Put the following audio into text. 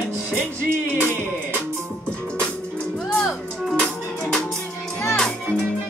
チェンジ。